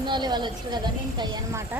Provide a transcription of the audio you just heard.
వాళ్ళు వచ్చారు కదండి, ఇంకా అయ్యి అనమాట.